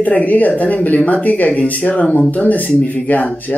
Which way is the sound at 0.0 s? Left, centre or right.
Left.